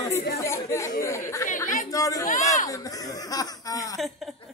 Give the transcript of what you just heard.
He started laughing.